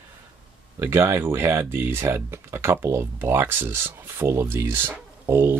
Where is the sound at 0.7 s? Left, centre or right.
Right.